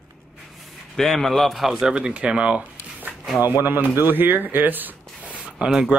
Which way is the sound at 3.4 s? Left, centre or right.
Right.